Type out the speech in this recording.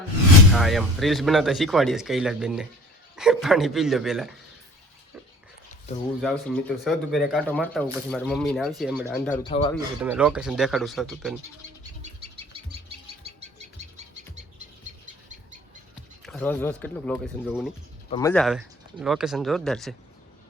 હા, એમ રીલ્સ બનાવતા શીખવાડીએ છે કૈલાસબેનને. પાણી પી લો પહેલાં. તો હું જાઉં છું મિત્રો સત ઉપર એક આંટો મારતા હું, પછી મારા મમ્મીને આવશે. એમ અંધારું થવા આવ્યું છે, તમે લોકેશન દેખાડું સત ઉપર. રોજ રોજ કેટલું લોકેશન જોવું નહીં, પણ મજા આવે. લોકેશન જોરદાર છે.